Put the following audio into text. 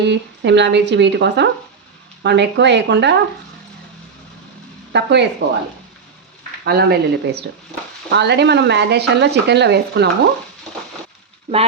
సిమ్లా మిర్చి వీటి కోసం మనం ఎక్కువ వేయకుండా తక్కువ వేసుకోవాలి అల్లం వెల్లుల్లి పేస్ట్. ఆల్రెడీ మనం మ్యారినేషన్లో చికెన్లో వేసుకున్నాము.